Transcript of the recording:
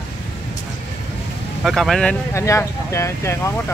Thôi cảm ơn anh nha, chè ngon quá trời.